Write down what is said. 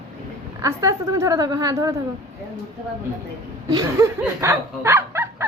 আস্তে আস্তে তুমি ধরে থাকো, হ্যাঁ ধরে থাকো। ধরতে পারবো না তাই। খাও খাও।